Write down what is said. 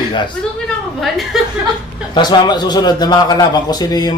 Bigas. Gusto ko kinakabahan. Tapos susunod na makakalaban kung sino yung